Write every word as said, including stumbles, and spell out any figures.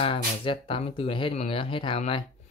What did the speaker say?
Và Z tám mươi tư này hết mọi người, hết hàng hôm nay.